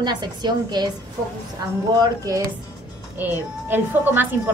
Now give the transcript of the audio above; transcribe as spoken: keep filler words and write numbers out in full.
Una sección que es Focus and Work, que es eh, el foco más importante.